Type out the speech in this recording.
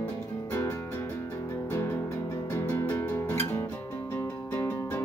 (no speech)